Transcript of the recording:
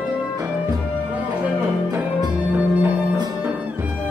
(no speech)